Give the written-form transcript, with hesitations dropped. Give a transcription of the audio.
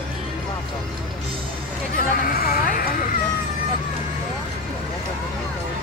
Jedzie Lada Mikołaj?